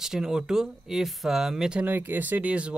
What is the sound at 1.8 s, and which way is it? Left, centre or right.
Speech, right.